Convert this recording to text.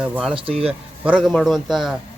ಭಾಳಷ್ಟು ಈಗ ಹೊರಗೆ ಮಾಡುವಂಥ.